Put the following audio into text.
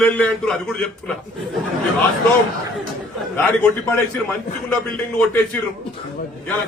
అంటారు, అది కూడా చెప్తున్నా. ఇది వాస్తవం. దాన్ని కొట్టి పడేసిర్రు, మంచిగున్న బిల్డింగ్ కొట్టేసిర్రు. ఇలా.